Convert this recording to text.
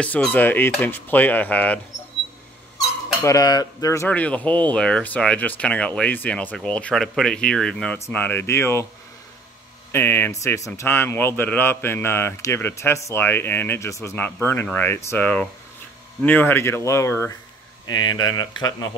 This was an 1/8 inch plate I had, but there was already the hole there, so I just kind of got lazy and I was like, well, I'll try to put it here even though it's not ideal and save some time. Welded it up and gave it a test light, and it just was not burning right. So knew how to get it lower, and I ended up cutting the hole.